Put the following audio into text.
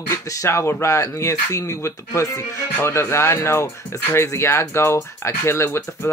Get the shower right and you see me with the pussy. Hold up, I know it's crazy. I go, I kill it with the flow.